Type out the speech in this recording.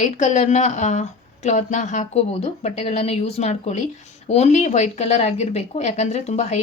White ಕಲರ್ನ ಕ್ಲಾತ್ನ ಹಾಕೋಬೋದು, ಬಟ್ಟೆಗಳನ್ನು ಯೂಸ್ ಮಾಡ್ಕೊಳ್ಳಿ. Only white colour ಆಗಿರಬೇಕು, ಯಾಕಂದರೆ ತುಂಬ ಹೈ.